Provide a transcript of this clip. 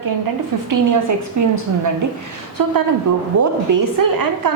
ఏంటంటే 15 years experience ఉందండి. So తను both basal and